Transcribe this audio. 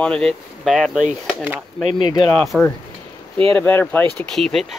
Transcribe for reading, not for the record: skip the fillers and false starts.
Wanted it badly and made me a good offer. He had a better place to keep it.